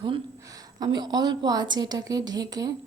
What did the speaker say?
আমি অল্প আছে এটাকে ঢেকে।